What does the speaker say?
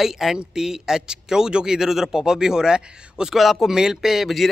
INTHQ, जो कि इधर उधर पॉपअप भी हो रहा है। उसके बाद आपको मेल पे वजीर।